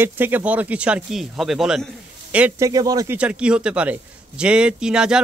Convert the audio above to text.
এর থেকে বড় কিছু আর কি হবে বলেন? এর থেকে বড় কিছু আর কি হতে পারে? যে 3000।